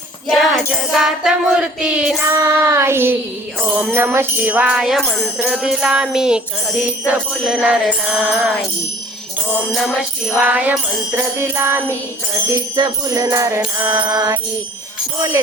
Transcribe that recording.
या जगात मूर्ती नाही. ओम नम शिवाय मंत्र दिला मी कधीच बोलणार नाही. ओम नम शिवाय मंत्र दिला मी कधीच भुलणार नाही. बोले.